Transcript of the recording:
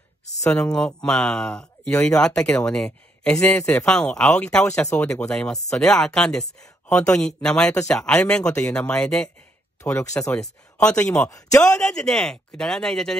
その後、まあ、いろいろあったけどもね、SNS でファンを煽り倒したそうでございます。それはあかんです。本当に名前としてはアルメンコという名前で登録したそうです。本当にもう、冗談じゃねえ、くだらないダジャレ。